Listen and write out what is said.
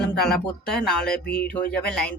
ডালা পরতে হয়, নাহলে ভিড় হয়ে যাবে, লাইন।